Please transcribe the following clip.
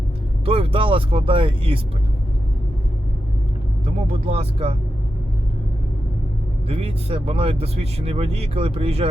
Той вдало складає іспит. Тому, будь ласка, дивіться, бо навіть досвідчений водій, коли приїжджає.